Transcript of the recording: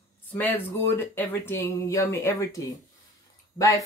Smells good, everything, yummy, everything. Bye.